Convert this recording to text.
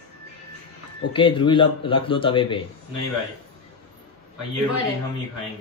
Okay ध्रुवी, रख दो तवे पे। नहीं भाई, ये रोटी हम ही खाएंगे।